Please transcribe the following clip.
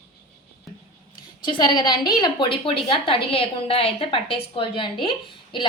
చూసారు కదండి, ఇలా పొడి పొడిగా తడి లేకుండా అయితే పట్టేసుకోవాలి అండి. ఇలా.